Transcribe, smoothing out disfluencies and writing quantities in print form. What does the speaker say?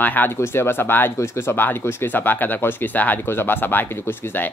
Hadi.